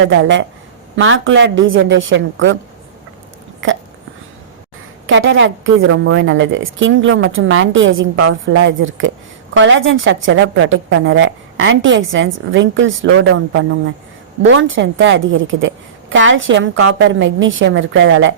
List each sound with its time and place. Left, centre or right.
0.0 s a woman's voice: right
5.0 s a woman's voice: right